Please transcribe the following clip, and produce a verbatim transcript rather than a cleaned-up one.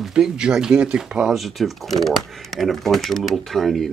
Big gigantic positive core and a bunch of little tiny.